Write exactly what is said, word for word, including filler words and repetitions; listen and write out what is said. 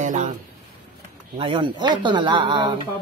Lang. Ngayon, eto na lang.